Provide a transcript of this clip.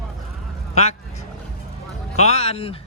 พัก ขออัน